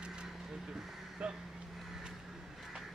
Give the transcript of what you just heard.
Ok. Stop.